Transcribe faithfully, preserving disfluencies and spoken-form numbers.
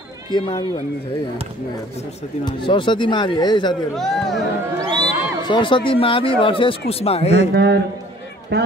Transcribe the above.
के मावि भन्ने छ है यहाँ, म हेर्छु। सरस्वती मावि। सरस्वती मावि है साथीहरू, सरस्वती मावि भर्सेस कुस्मा है।